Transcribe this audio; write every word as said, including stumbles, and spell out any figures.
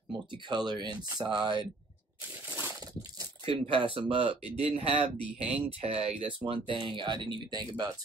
Multicolor inside. Couldn't pass them up. It didn't have the hang tag. That's one thing I didn't even think about.